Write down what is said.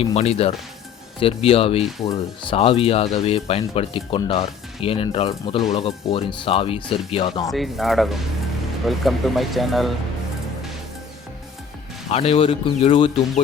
இம்மனிதர் செர்பியாவை ஒரு சாவியாகவே பயன்படுத்தி கொண்டார். ஏனென்றால் முதல் உலகப் போரின் சாவி செர்பியாதான். நாடகம். Welcome to my channel. அனைவருக்கும் 79.